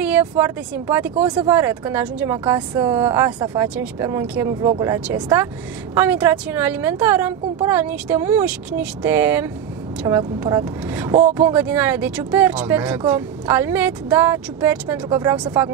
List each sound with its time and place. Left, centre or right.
0.0 s speech: centre